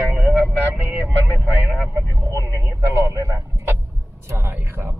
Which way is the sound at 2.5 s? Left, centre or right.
Right.